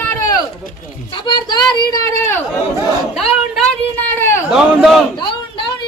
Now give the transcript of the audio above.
ఖబర్దార్ Eenadu. Down down Eenadu. Down down. Down down.